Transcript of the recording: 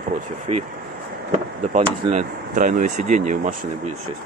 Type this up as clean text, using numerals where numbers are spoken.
Против. И дополнительное тройное сиденье у машины будет 6.